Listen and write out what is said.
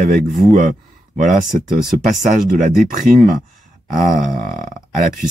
Avec vous, voilà, ce passage de la déprime à la puissance.